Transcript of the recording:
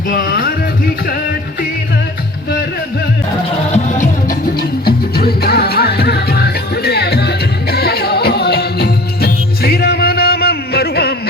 వారధి కట్టిన వరభ. శ్రీరామనామం మరువం.